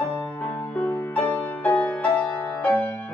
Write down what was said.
(no speech)